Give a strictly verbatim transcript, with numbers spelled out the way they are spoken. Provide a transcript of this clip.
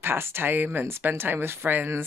Pass time and spend time with friends.